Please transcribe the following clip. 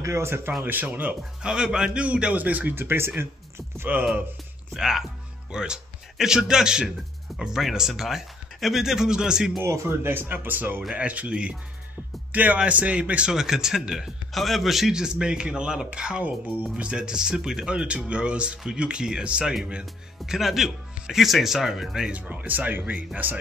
Girls have finally shown up. However, I knew that was basically the basic introduction of Reina Senpai. And we definitely was going to see more of her next episode that actually, dare I say, makes her a contender. However, she's just making a lot of power moves that just simply the other two girls, Fuyuki and Sayurin, cannot do. I keep saying Sayurin name's wrong. It's Sayuri, not